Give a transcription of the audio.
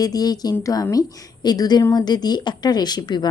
দিয়েই কিন্তু আমি এই দুধের মধ্যে দিয়ে একটা রেসিপি।